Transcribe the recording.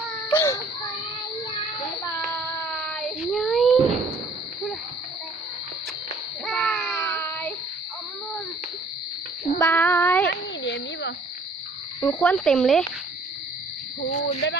บ๊ายบาย ไง บ๊ายบาย บาย ทางนี้เดี๋ยวมีบ่ มีควันเต็มเลย พูนบ๊ายบาย